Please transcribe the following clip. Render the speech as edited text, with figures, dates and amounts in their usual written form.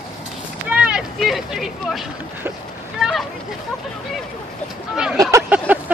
Drive, 2, 3, 4. Drive, 2, 3, 4.